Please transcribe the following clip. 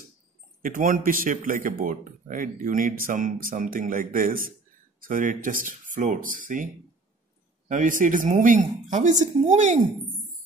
It won't be shaped like a boat, right? You need something like this so it just floats. See? Now you see it is moving. How is it moving?